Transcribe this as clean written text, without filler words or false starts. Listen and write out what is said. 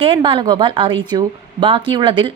KN Balagopal അറിയിച്ചു. ബാക്കിയുള്ളതിൽ